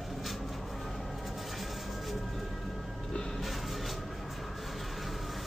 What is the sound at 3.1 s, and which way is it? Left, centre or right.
Music, centre.